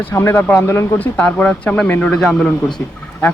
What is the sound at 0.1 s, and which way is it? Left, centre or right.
Speech, left.